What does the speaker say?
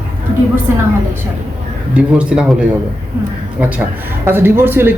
ডিভোর্সে না হলে sir. Divorcee না হলেই হবে। আচ্ছা আচ্ছা, ডিভোর্সি হলে।